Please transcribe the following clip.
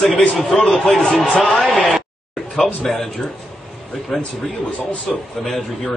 Second baseman throw to the plate is in time, and Cubs manager Rick Renteria was also the manager here.